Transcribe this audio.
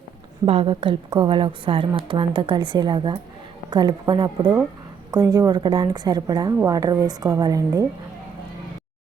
బాగా కలుపుకోవాలి ఒకసారి మొత్తం అంతా కలిసేలాగా. కలుపుకున్నప్పుడు కొంచెం ఉడకడానికి సరిపడా వాటర్ వేసుకోవాలండి.